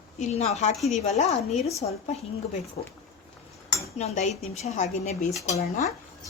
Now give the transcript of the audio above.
ಇಲ್ಲಿ ನಾವು ಹಾಕಿದ್ದೀವಲ್ಲ, ಆ ನೀರು ಸ್ವಲ್ಪ ಹಿಂಗಬೇಕು. ಇನ್ನೊಂದು 5 ನಿಮಿಷ ಹಾಗೆಯೇ ಬೇಯಿಸ್ಕೊಳ್ಳೋಣ.